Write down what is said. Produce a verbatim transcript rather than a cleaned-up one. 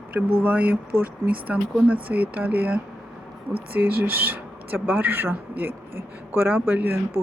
Прибуває в порт міста Анкона, це Італія. Оцей же ж ця баржа, корабель.